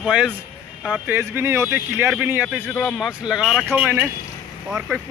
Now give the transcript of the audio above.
Voice तेज़ भी नहीं होती, क्लियर भी नहीं आती, इसलिए थोड़ा मास्क लगा रखा हूँ मैंने। और कोई।